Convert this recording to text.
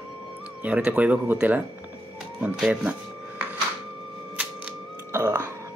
ಯಾವ ರೀತಿ ಕೊಯ್ಬೇಕು ಗೊತ್ತಿಲ್ಲ, ಒಂದು ಪ್ರಯತ್ನ.